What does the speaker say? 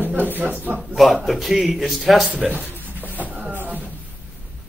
But the key is testament.